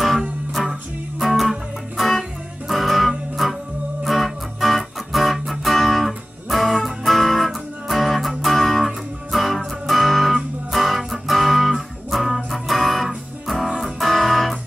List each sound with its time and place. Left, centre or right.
0.6 s music: centre